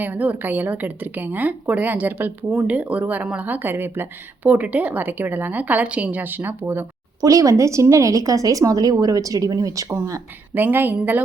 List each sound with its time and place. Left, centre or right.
0.0 s a woman's voice: right
7.2 s a woman's voice: right
10.5 s a woman's voice: right